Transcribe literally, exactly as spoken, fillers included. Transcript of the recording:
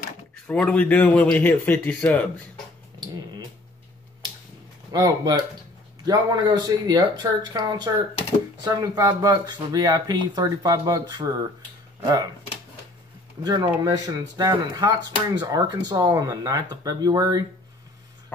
So what do we do when we hit fifty subs? Mm-hmm. Oh, but y'all want to go see the Upchurch concert? seventy-five bucks for V I P, thirty-five bucks for uh, general admission. It's down in Hot Springs, Arkansas on the ninth of February.